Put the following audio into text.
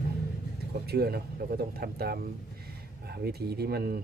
ความเชื่อเนาะเราก็ต้องทำตาม วิธีที่มัน